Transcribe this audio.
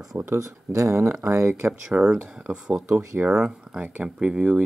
Photos. Then I captured a photo here. I can preview.